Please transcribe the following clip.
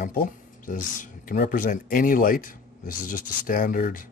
It says it can represent any light. This is just a standard.